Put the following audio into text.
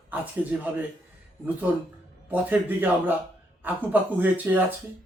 আজকে যেভাবে নূতন পথের দিকে আমরা আকুপাকু হয়ে চেয়ে আছি।